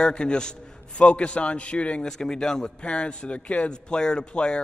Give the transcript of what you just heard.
Can just focus on shooting. This can be done with parents to their kids, player to player.